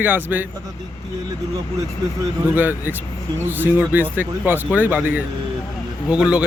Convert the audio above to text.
থেকে আসবে? কলকাতার দিক থেকে এলে দুর্গাপুর এক্সপ্রেসওয়ে। দুর্গা সিঙ্গুর ব্রিজ থেকে ক্রস করেই বাদিকে গুগল।